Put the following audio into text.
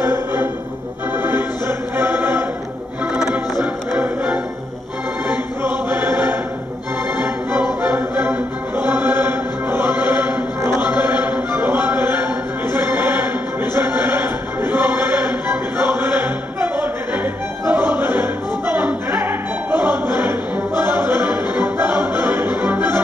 Ricercheremo, ricercheremo, ritroveremo, ritroveremo, domanderemo, domanderemo, domanderemo, ricercheremo, ricercheremo, ritroveremo, ritroveremo, domanderemo, domanderemo, domanderemo, domanderemo, domanderemo.